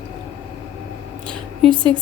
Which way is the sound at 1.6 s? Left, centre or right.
Centre.